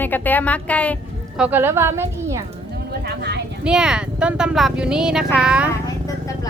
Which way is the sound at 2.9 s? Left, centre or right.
Right.